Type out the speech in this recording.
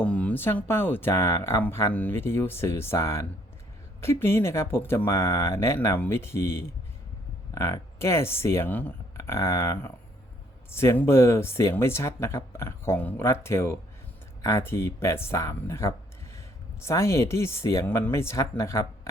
ผมช่างเป้าจากอัมพันธ์วิทยุสื่อสาร คลิปนี้นะครับผมจะมาแนะนำวิธี แก้เสียง เสียงเบลอเสียงไม่ชัดนะครับของ Radtel RT83 นะครับ สาเหตุที่เสียงมันไม่ชัดนะครับ